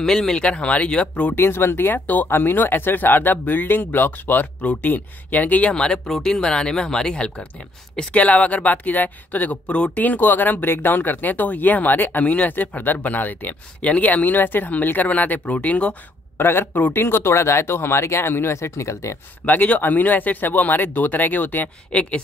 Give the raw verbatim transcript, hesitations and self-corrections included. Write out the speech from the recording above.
मिल मिलकर हमारी जो है प्रोटीन्स बनती है। तो amino acids are the building blocks for protein, यानी कि ये हमारे प्रोटीन बनाने में हमारी हेल्प करते हैं। इसके अलावा अगर बात की जाए तो देखो प्रोटीन को अगर हम ब्रेक डाउन करते हैं तो ये हमारे amino acid further बना देते हैं, यानी कि अमीनो एसिड हम मिलकर बनाते हैं प्रोटीन को, और अगर प्रोटीन को तोड़ा जाए तो हमारे क्या है अमीनो एसिड्स निकलते हैं। बाकी जो अमीनो एसिड्स है वो हमारे दो तरह के होते हैं, एक।